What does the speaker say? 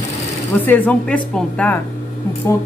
Vocês vão pespontar um ponto.